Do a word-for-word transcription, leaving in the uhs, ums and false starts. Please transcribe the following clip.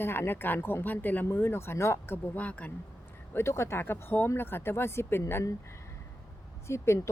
ถานการณ์ของพันแต่ละมื้อเนาะค่ะเนาะก็บ่ว่ากัน เอ้ยตุ๊กตาก็พร้อมแล้วค่ะ แต่ว่าสิเป็นอัน สิเป็น